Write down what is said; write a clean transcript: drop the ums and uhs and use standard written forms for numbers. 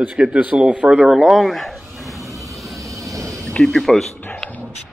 Let's get this a little further along. Keep you posted.